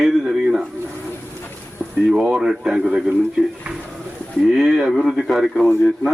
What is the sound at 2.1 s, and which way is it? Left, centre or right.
Speech, centre.